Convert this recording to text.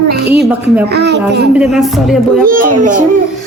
İyi bakım yapmak lazım. Bir de ben sarıya boyattığım için.